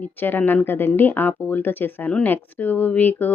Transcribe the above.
ఇచ్చారన్నాను కదండి, ఆ పువ్వులతో చేశాను. Next week.